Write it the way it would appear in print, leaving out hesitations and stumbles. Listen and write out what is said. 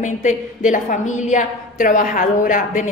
De la familia trabajadora venezolana.